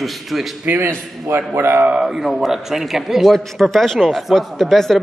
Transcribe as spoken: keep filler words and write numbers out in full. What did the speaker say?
To, to experience what, what a, you know, what a training camp is. What professionals, what That's awesome, the best of the